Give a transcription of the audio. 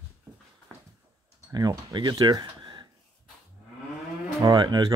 Hang on, let me get there. All right, now he's going.